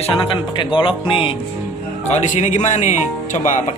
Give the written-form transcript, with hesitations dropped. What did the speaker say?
Di sana kan pakai golok nih. Kalau di sini gimana nih? Coba pakai.